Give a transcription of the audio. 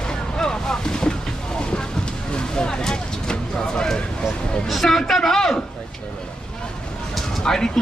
30好。哎，你。